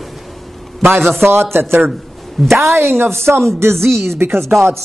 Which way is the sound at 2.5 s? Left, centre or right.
Right.